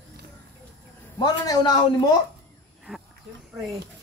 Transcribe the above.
Mao na unahon nimo? Siyempre.